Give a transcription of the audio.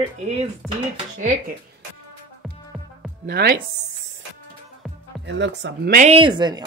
Here is the chicken. Nice. It looks amazing.